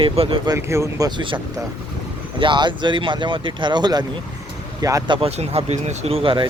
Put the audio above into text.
Table वेबल घेऊन बसू शकता. म्हणजे आज जरी माझ्या मते ठरवला नाही की आतापासून हा बिझनेस सुरू करायचा.